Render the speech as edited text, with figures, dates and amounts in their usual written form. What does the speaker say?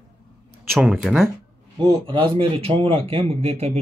Чоң экен, э? Бул размери чоңураак экен, бул где-то бир.